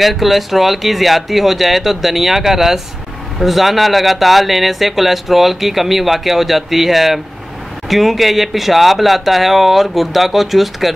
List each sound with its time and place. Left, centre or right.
0.0 s speech: centre